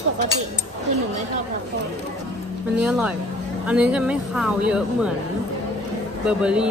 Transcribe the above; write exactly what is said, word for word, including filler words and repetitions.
ปกติคือหนูไม่ชอบทรัฟเฟิล อันนี้อร่อย อันนี้จะไม่คาวเยอะเหมือน เบอร์เบอรี่